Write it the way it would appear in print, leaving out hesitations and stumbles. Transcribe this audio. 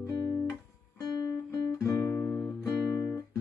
(no speech)